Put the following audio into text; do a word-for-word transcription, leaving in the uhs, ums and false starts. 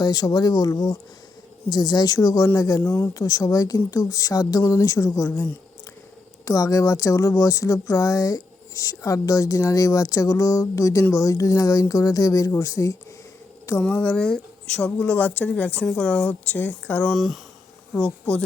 তাই সবারই বলবো যে যাই শুরু করেন না কেন, তো সবাই কিন্তু সাধ্য মতনই শুরু করবেন। তো আগের বাচ্চাগুলোর বয়স ছিল প্রায় আট দশ দিন, আর এই বাচ্চাগুলো দুই দিন বয়স, দুই দিন আগে ইনকিউবেটর থেকে বের করছি। তো আমার ঘরে সবগুলো বাচ্চারই ভ্যাকসিন করা হচ্ছে, কারণ রোগ।